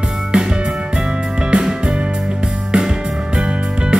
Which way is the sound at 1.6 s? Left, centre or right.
Centre.